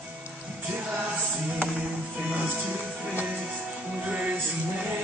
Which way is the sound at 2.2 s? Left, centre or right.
Right.